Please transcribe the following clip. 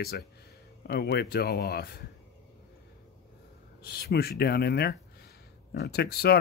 I wiped it all off. Smoosh it down in there. I'm going to take the solder.